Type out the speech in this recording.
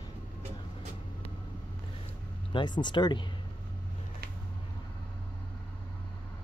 Nice and sturdy.